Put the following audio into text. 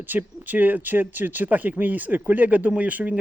Чи так, як мій колега думає, що він.